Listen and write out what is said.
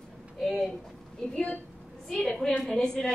And if you see the Korean Peninsula.